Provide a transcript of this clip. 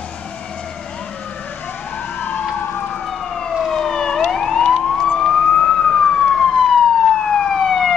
(no speech)